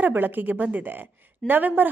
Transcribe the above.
ಬೆಳಕಿಗೆ ಬಂದಿದೆ. ನವೆಂಬರ್.